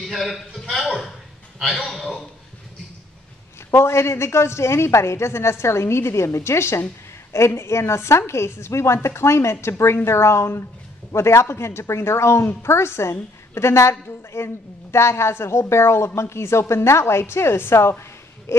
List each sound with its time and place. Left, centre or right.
0.1 s a man's voice: centre
3.7 s a woman's voice: left